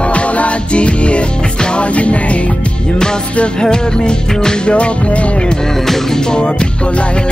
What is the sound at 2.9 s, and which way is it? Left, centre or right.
Music, centre.